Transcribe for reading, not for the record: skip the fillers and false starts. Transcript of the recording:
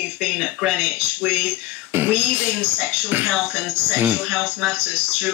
You've been at Greenwich with weaving sexual health and sexual health matters through.